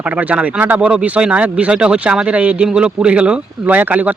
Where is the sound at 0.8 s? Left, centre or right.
Right.